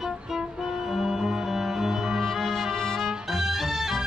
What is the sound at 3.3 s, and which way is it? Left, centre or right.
Music, centre.